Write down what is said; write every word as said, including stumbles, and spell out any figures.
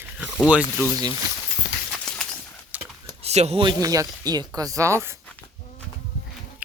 Ось, друзі. Сьогодні, як і казав,